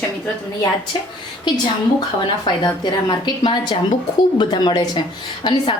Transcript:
મિત્રો, તમને યાદ છે કે જાંબુ ખાવાના ફાયદા? અત્યારે આ માર્કેટમાં જાંબુ ખૂબ બધા મળે છે અને.